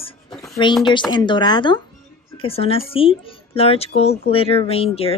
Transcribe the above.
Reindeers en dorado, que son así. Large Gold Glitter Reindeer.